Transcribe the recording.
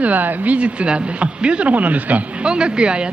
のは美術なんです。あ、美術の方なんですか。音楽はや。